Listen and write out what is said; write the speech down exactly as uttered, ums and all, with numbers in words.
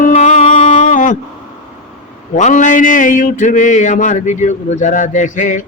অনলাইনে ইউটিউবে আমার ভিডিওগুলো যারা দেখে।